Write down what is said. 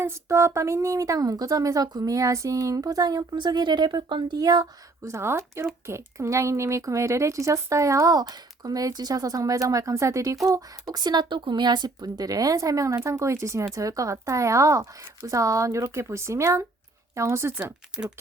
스토어 빠미님이당 문구점에서 구매하신 포장용품 소개를 해볼 건데요. 우선 이렇게 금냥이님이 구매를 해주셨어요. 구매해주셔서 정말 정말 감사드리고 혹시나 또 구매하실 분들은 설명란 참고해주시면 좋을 것 같아요. 우선 이렇게 보시면 영수증 이렇게.